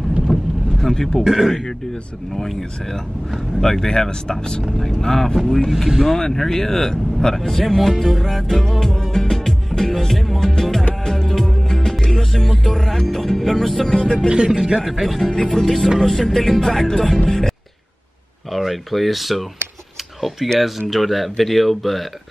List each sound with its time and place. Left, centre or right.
0.3 s boat: centre
1.2 s speech: centre
3.6 s speech: centre
7.9 s speech: centre
8.2 s music: centre
10.5 s speech: centre
11.1 s music: centre
14.3 s speech: centre
14.8 s speech: centre
15.3 s speech: centre
18.5 s speech: centre
20.5 s speech: centre